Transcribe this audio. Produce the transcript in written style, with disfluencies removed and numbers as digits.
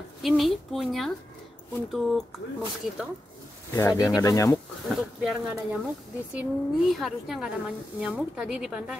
Ini punya untuk mosquito. Ya, biar nggak ada nyamuk. Untuk biar nggak ada nyamuk. Di sini harusnya nggak ada nyamuk. Tadi di pantai.